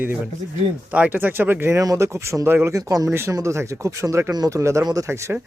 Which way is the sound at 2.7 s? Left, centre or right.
Right.